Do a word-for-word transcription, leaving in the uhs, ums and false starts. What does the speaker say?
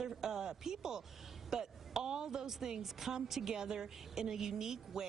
Uh, people, but all those things come together in a unique way.